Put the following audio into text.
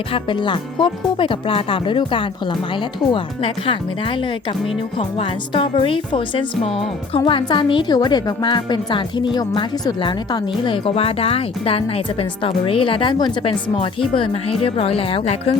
ผักเป็นหลัก ควบคู่ไปกับปลาตามฤดูกาลผลไม้และถั่ว และขาดไม่ได้เลยกับเมนูของหวาน Strawberry Frozen S'more ของหวานจานนี้ถือว่าเด็ดมากๆ เป็นจานที่นิยมมากที่สุดแล้วในตอนนี้เลยก็ว่าได้ ด้านในจะเป็นสตรอเบอรี่และด้านบนจะเป็น s'more ที่ burn มาให้เรียบร้อยแล้ว และเครื่อง